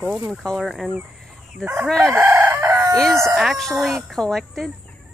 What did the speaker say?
Golden color, and the thread is actually collected.